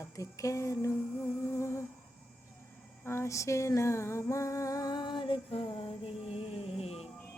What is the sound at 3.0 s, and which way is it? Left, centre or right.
Speech, left.